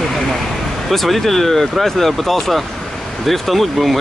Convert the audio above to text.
Нормально. То есть водитель Крайслера пытался дрифтануть, будем